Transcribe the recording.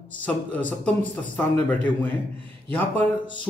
सप्तम स्थान में बैठे हुए हैं। यहाँ पर।